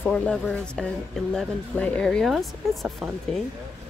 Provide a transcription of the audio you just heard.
4 levels and 11 play areas. It's a fun thing.